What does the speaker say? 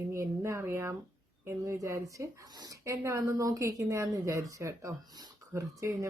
ഇനി എന്നെ അറിയാം എന്ന് വിചാരിച്ച് എന്നെ വന്ന് നോക്കിയിരിക്കുന്നതാന്ന് വിചാരിച്ചു കേട്ടോ. കുറച്ച് കഴിഞ്ഞ.